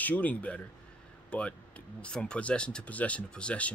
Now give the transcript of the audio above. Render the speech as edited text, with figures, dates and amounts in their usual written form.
Shooting better, but from possession to possession to possession,